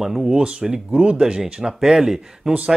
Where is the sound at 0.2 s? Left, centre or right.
Right.